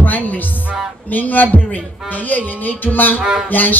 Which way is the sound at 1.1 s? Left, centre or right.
Left.